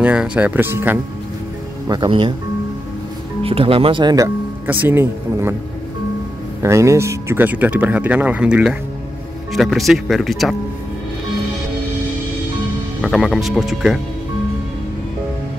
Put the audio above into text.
Saya bersihkan makamnya. Sudah lama saya tidak kesini, teman-teman. Nah, ini juga sudah diperhatikan, alhamdulillah sudah bersih, baru dicat. Makam-makam sepuh juga.